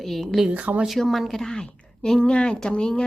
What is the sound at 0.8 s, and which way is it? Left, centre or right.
A woman's voice, centre.